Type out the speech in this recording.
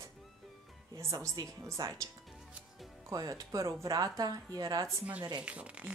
Je zavzdihnil zajček. Ko je odprl vrata, je Racman rekel.